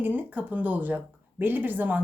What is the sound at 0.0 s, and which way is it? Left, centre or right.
Speech, right.